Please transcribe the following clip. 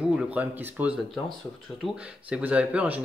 Vous, le problème qui se pose là-dedans, surtout, c'est que vous avez peur en général.